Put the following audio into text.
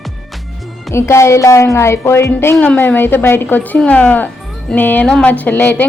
ఇంకా ఇలా ఇంకా అయిపోయింటే ఇంకా మేమైతే బయటకు వచ్చి ఇంకా నేను మా చెల్లి అయితే.